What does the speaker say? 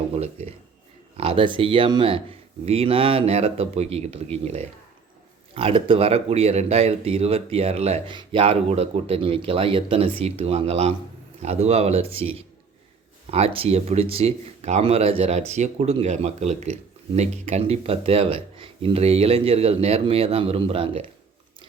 உங்களுக்கு? அதை செய்யாமல் வீணாக நேரத்தை போக்கிக்கிட்டு இருக்கீங்களே. அடுத்து வரக்கூடிய 2026இல் யார் கூட கூட்டணி வைக்கலாம், எத்தனை சீட்டு வாங்கலாம், அதுவா வளர்ச்சி? ஆட்சியை பிடிச்சி காமராஜர் ஆட்சியை கொடுங்க மக்களுக்கு. இன்றைக்கி கண்டிப்பாக தேவை. இன்றைய இளைஞர்கள் நேர்மையை தான் விரும்புகிறாங்க.